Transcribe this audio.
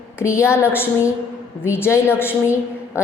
ક્રિયાલક્ષ્મી, Vijayalakshmi.